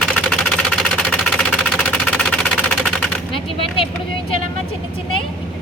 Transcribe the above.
నాకు ఇవన్నీ ఎప్పుడు చూపించాలమ్మా? చిన్న చిన్నవి.